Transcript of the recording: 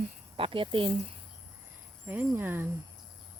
Paakyatin. Ayan yan.